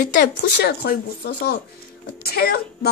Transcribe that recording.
때 포션을 거의 못 써서 체력.